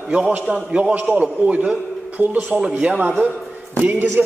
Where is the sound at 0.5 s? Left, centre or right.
Right.